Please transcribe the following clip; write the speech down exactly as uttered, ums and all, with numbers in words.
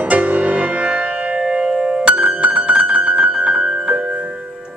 (no speech)